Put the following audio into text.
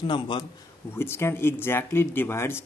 Number which can exactly divide.